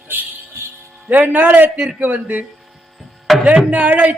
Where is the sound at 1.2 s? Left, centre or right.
Right.